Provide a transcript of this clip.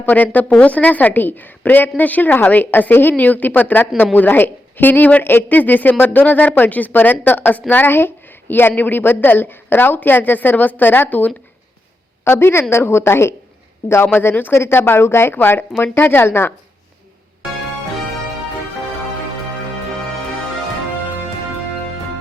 पर्यंत पोहोचण्यासाठी प्रयत्नशील राहावे, असेही नियुक्तीपत्रात नमूद आहे. ही निवड 31 डिसेंबर 2025 पर्यंत असणार आहे. या निवडीबद्दल राऊत यांच्या सर्व स्तरातून अभिनंदन होत आहे. गाव माझा न्यूजकरिता बाळू गायकवाड, मंठा, जालना.